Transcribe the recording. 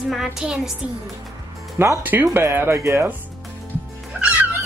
My Tennessee. Not too bad, I guess.